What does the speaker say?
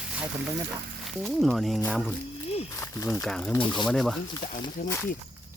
ให้คนเบิ่งได้ปะ โอ้ หน่อนี่งามพุ้น อยู่กลางๆ ให้หมุนเข้ามาได้บ่ จะเอามาเถอะมาพี่